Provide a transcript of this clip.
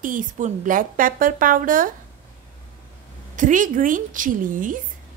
Teaspoon black pepper powder, 3 green chilies.